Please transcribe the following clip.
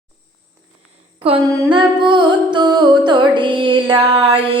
കൊന്ന പൂത്തു തൊടിയിലായി.